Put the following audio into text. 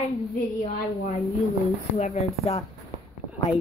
End the video, I won, you lose, whoever's I.